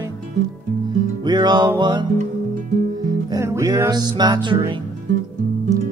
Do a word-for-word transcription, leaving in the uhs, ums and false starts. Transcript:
We're all one, and we're a smattering.